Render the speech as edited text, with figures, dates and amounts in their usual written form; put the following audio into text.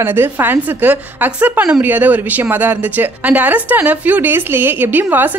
ஆனது ஃபேன்ஸுக்கு அக்செப்ட் பண்ண முடியாத ஒரு விஷயமா தான் இருந்துச்சு. அண்ட் அரெஸ்ட் ஆன ஃபியூ டேஸ்லயே எப்படியும் வாசன்.